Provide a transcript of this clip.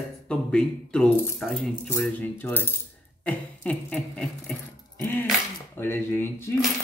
Tô bem troco, tá, gente? Olha, gente, olha. Olha, gente.